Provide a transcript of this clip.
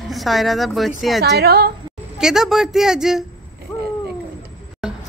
सायरा दा बर्थडे अज्ज। सायरा। केह्दा बर्थडे अज्ज?